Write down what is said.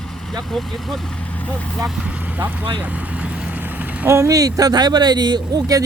ยักหกเจ็ดคนก็รักดับไว้อะ โอ้มีถ้าไถบ่ได้ดีอู้แก